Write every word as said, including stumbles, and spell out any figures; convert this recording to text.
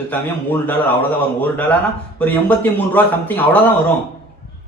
மூணு டாலர் அவ்வளோதான் வரும். ஒரு டாலர்னா ஒரு எண்பத்தி மூணு ரூபா சம்திங் அவ்வளோதான் வரும்.